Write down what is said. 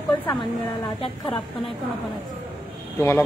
Local सामान मिळाला, त्यात खराब पण आहे कोणाकोणाचं. तुम्हाला.